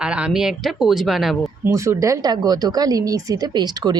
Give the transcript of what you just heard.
আর আমি একটা পোচ বানাবো। মুসুর ডালটা গতকালই মিক্সিতে পেস্ট করে।